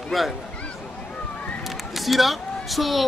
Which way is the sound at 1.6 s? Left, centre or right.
Centre.